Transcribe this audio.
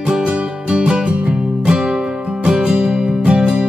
(no speech)